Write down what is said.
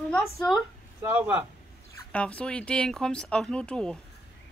Was machst du? Sauber. Auf so Ideen kommst auch nur du.